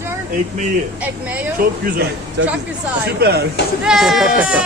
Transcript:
Ekmeği. Ekmeği. Çok güzel. Çok güzel. Süper.